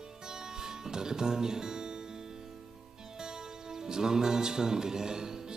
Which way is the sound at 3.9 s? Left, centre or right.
Centre.